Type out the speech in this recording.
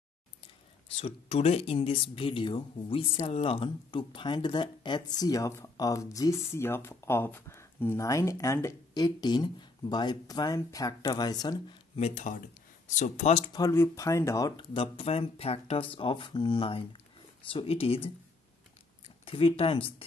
So today in this video we shall learn to find the HCF or GCF of 9 and 18 by prime factorization method. So first of all we find out the prime factors of 9. So it is 3 times.